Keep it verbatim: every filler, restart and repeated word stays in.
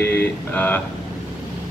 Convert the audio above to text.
Uh,